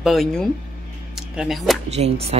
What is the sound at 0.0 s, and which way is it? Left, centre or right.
Speech, centre.